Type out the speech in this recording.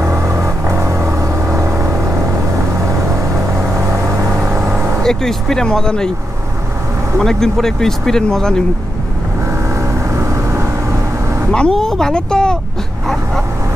একটু স্পিডে মজা নেই, অনেকদিন পরে একটু স্পিডের মজা নিব। মামু ভালো তো?